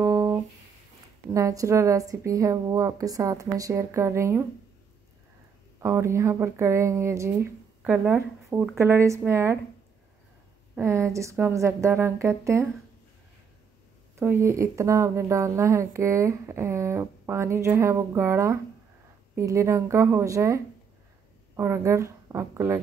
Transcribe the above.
तो natural recipe है वो आपके साथ मैं शेयर कर रही हूँ। और यहाँ पर करेंगे जी colour, food colour इसमें ऐड, जिसको हम जर्दा रंग कहते हैं। तो ये इतना आपने डालना है कि पानी जो है वो गाढ़ा पीले रंग का हो जाए। और अगर आपको लगे।